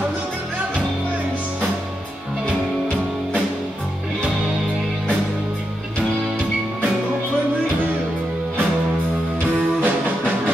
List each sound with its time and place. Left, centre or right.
9.8 s music: centre